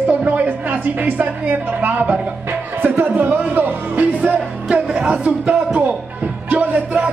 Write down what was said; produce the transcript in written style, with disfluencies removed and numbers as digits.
Esto no es nazi ni saniento. Va, verga. Se está trabando, dice que me hace un taco. Yo le traje.